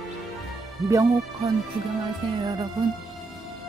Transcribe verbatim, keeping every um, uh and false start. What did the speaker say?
명옥헌 구경하세요, 여러분.